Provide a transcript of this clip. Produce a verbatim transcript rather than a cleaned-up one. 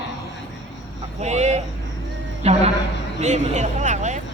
เจ้ารัฐ นี่เห็นข้างหลังไหม